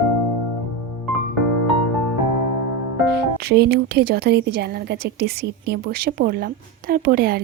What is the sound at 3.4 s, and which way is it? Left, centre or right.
A woman's voice, right.